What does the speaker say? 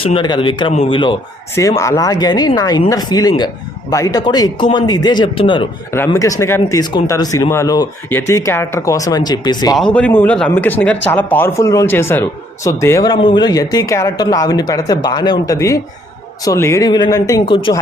ఉన్నాడు కదా విక్రమ్ మూవీలో, సేమ్ అలాగే అని నా ఇన్నర్ ఫీలింగ్. బయట కూడా ఎక్కువ మంది ఇదే చెప్తున్నారు, రమ్యకృష్ణ గారిని తీసుకుంటారు సినిమాలో యతి క్యారెక్టర్ కోసం అని చెప్పేసి. బాహుబలి మూవీలో రమ్యకృష్ణ గారు చాలా పవర్ఫుల్ రోల్ చేశారు. సో దేవరా మూవీలో యతి క్యారెక్టర్లో ఆవిడని పెడితే బాగానే ఉంటుంది. So lady villain అంటే ఇంకొంచెం.